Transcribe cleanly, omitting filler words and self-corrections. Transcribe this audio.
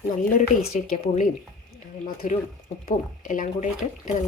നല്ലൊരു ടേസ്റ്റ് ആയിരിക്കും. പുളിയും മധുരവും ഉപ്പും എല്ലാം കൂടെ ഇട്ട്.